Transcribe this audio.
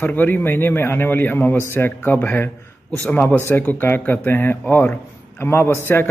फरवरी महीने में आने वाली अमावस्या कब है, उस अमावस्या को क्या कहते हैं और अमावस्या का।